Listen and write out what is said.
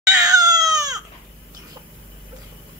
(no speech)